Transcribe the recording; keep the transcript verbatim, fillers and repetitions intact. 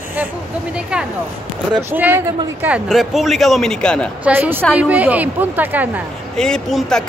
Dominicano. República, Usted es dominicano. República Dominicana. Pues un saludo. En Punta Cana. Y Punta